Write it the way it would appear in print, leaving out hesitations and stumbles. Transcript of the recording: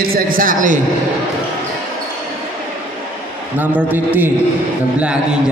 Exactly. Number 15, the Black Ninja.